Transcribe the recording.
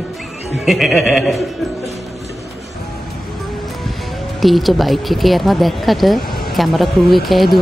Teacher bike එකේ යනවා දැක්කට කැමරා ක්‍රූ එකේ.